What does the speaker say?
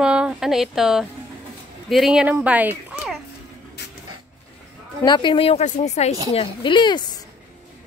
Ano ito? Biring yan ng bike. Hanapin mo yung kasing size niya. Bilis!